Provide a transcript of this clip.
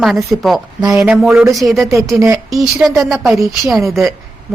മനസ്സിപ്പോ. നയനമോളോട് ചെയ്ത തെറ്റിന് ഈശ്വരൻ തന്ന പരീക്ഷയാണിത്.